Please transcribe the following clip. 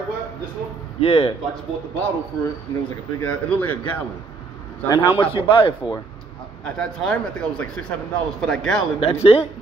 What? This one? Yeah. So I just bought the bottle for it, and it was like a big ass, it looked like a gallon. So and how much you buy it for? At that time, I think I was like $6, $7 for that gallon. That's it?